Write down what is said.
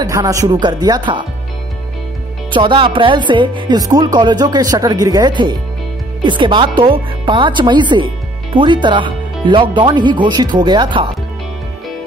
ढाना शुरू कर दिया था। 14 अप्रैल से स्कूल कॉलेजों के शटर गिर गए थे। इसके बाद तो 5 मई से पूरी तरह लॉकडाउन ही घोषित हो गया था।